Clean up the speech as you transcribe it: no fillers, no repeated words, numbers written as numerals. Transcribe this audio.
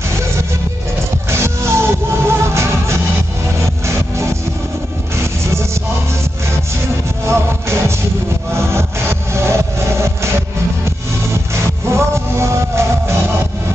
There's a song that you know that you are. Oh, oh.